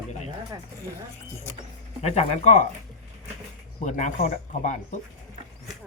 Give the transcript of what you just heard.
ไม่ไหล แล้วจากนั้นก็ เปิดน้ำเข้าบ้านปุ๊บ